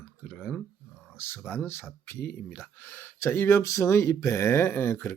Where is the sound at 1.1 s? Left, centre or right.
Left.